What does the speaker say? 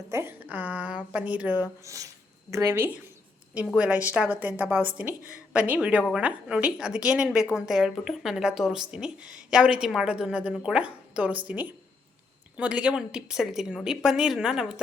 ಮತ್ತು ಪನ್ನೀರ್ ಗ್ರೇವಿ ನಿಮಗೂ ಎಲ್ಲ ಇಷ್ಟ ಆಗುತ್ತೆ ಅಂತ ಭಾವಿಸ್ತೀನಿ. ಬನ್ನಿ, ವೀಡಿಯೋಗೆ ಹೋಗೋಣ. ನೋಡಿ, ಅದಕ್ಕೆ ಏನೇನು ಬೇಕು ಅಂತ ಹೇಳ್ಬಿಟ್ಟು ನಾನೆಲ್ಲ ತೋರಿಸ್ತೀನಿ. ಯಾವ ರೀತಿ ಮಾಡೋದು ಅನ್ನೋದನ್ನು ಕೂಡ ತೋರಿಸ್ತೀನಿ. ಮೊದಲಿಗೆ ಒಂದು ಟಿಪ್ಸ್ ಹೇಳ್ತೀನಿ ನೋಡಿ. ಪನ್ನೀರನ್ನ ನಾವು